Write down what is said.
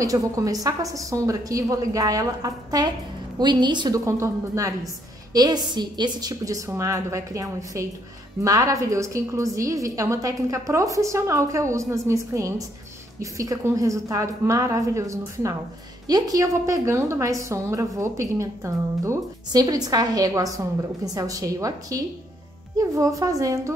Eu vou começar com essa sombra aqui e vou ligar ela até o início do contorno do nariz. Esse tipo de esfumado vai criar um efeito maravilhoso, que inclusive é uma técnica profissional que eu uso nas minhas clientes e fica com um resultado maravilhoso no final. E aqui eu vou pegando mais sombra, vou pigmentando. Sempre descarrego a sombra, o pincel cheio aqui e vou fazendo.